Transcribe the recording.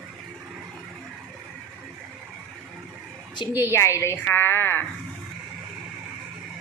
ชิ้นใหญ่ๆเลยค่ะ